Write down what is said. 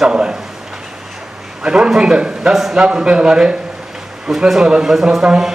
हो रहा है। I don't think that 10 lakh रुपए हमारे उसमें से मैं समझता हूँ।